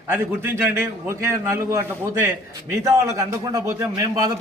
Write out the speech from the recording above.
అది గుర్తించండి. ఒకే నలుగు అట్లా పోతే మిగతా వాళ్ళకి అందకుండా పోతే మేము బాధ.